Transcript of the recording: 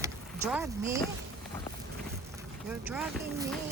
Drag me? You're dragging me.